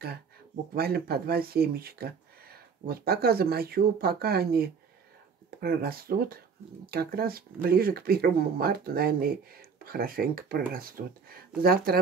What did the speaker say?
Буквально по два семечка. Вот пока замочу, пока они прорастут, как раз ближе к 1 марта, наверное, хорошенько прорастут. Завтра.